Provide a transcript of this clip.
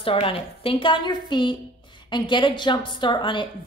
Start on it. Think on your feet and get a jump start on it.